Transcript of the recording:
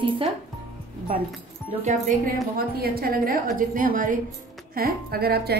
सा बन, जो कि आप देख रहे हैं बहुत ही अच्छा लग रहा है। और जितने हमारे हैं, अगर आप चाहें।